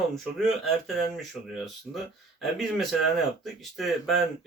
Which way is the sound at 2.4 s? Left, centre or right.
Centre.